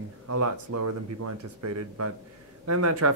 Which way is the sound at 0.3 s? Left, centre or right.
Right.